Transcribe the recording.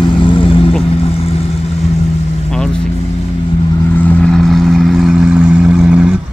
RC。